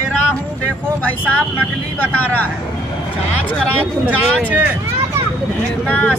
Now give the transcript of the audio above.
रहा हूँ, देखो भाई साहब नकली बता रहा है, जांच करा दूँ जांच। देखना।